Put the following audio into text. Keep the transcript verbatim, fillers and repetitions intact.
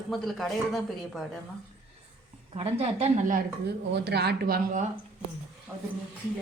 மொத்தத்தில் கடையிறது தான் பெரிய பாடு அம்மா. கடைஞ்சா தான் நல்லா இருக்குது. ஒவ்வொருத்தர் ஆட்டுவாங்க, ஒருத்தர் மிக்சியில்.